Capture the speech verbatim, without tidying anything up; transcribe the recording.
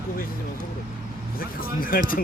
듣고 계시지만 속으로 저 새끼 겁나.